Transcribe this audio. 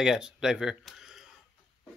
Hey guys, Dave here.